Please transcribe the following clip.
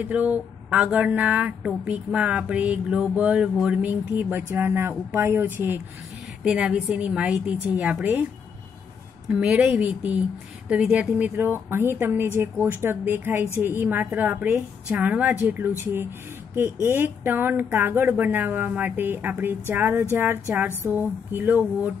મિત્રો, આગળના ટોપિકમાં આપણે ગ્લોબલ વોર્મિંગથી બચવાના ઉપાયો છે તેના વિશેની માહિતી છે એ આપણે મેળવી હતી. તો વિદ્યાર્થી મિત્રો, અહીં તમને જે કોષ્ટક દેખાય છે એ માત્ર આપણે જાણવા જેટલું છે કે 1 ટન કાગળ બનાવવા માટે આપણે 4400 કિલોવોટ.